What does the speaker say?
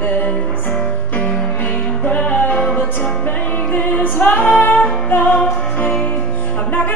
This. You mean well, but to make this hard on me. I'm not gonna.